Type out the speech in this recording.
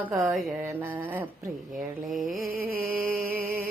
ಗಾಯನ ಪ್ರಿಯಳೇ.